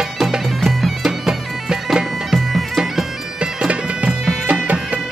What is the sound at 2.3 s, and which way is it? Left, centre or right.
Bagpipes, centre.